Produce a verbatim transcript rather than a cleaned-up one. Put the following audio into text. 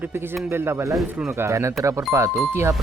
Notification bell दाबायला विसरू नका. त्यानंतर आपण पाहतो की हा.